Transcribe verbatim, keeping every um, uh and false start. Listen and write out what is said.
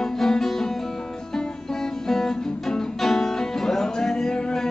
Well, let it rain.